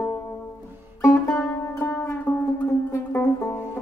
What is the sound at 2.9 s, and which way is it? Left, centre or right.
Music, left.